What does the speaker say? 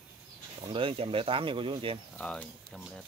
Còn đến 108 nha cô chú anh chị em. Rồi 108.